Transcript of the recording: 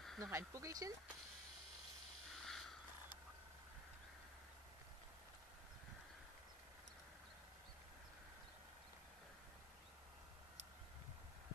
Noch ein Buckelchen.